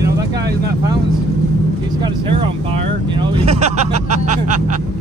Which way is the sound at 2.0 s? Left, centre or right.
Centre.